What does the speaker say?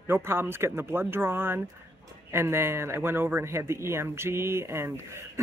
No problems getting the blood drawn. And then I went over and had the EMG, and